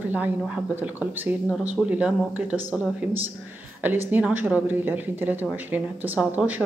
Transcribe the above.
العين وحبة القلب سيدنا رسول الله. مواقيت الصلاة في مصر الاثنين 10 أبريل 2023 19.